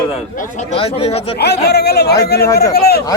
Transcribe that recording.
আয় 2000 টাকা, আয় 2000।